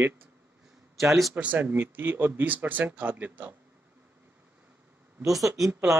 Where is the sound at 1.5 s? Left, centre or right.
Right.